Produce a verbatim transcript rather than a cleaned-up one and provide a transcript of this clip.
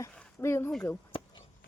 બીજું શું કેવું?